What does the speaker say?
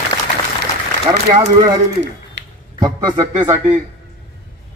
कारण की आज वेळ आलेली फक्त सत्तेसाठी.